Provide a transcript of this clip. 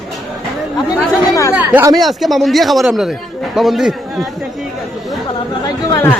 আমি আজকে মামুন দিয়ে খাবার আপনারে, মামুন দি।